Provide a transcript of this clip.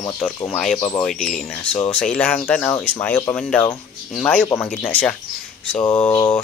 Motor kung maayo pa ba o dili na. So sa ilahang tan-aw is maayo pa man daw, maayo pa man gid na siya. So.